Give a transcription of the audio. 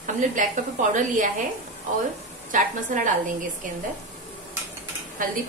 हमने black pepper powder लिया है और चाट मसाला डाल देंगे इसके अंदर। हल्दी।